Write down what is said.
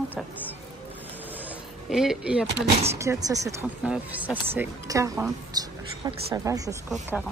Tête. Et il n'y a pas l'étiquette, ça c'est 39, ça c'est 40. Je crois que ça va jusqu'au 40.